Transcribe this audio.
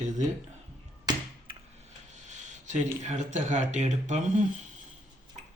இது சரி, அடுத்த காட்டை எடுப்போம்.